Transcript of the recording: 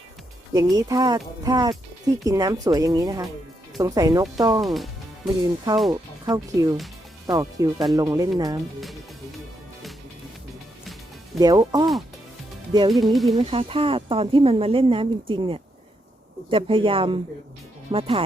อย่างนี้ถ้าที่กินน้ำสวยอย่างนี้นะคะ สงสัยนกต้องมายืนเข้าคิว ต่อคิวกันลงเล่นน้ำ เดี๋ยวอ้อ เดี๋ยวอย่างนี้ดีไหมคะ ถ้าตอนที่มันมาเล่นน้ำจริง ๆ เนี่ย จะพยายาม มาถ่าย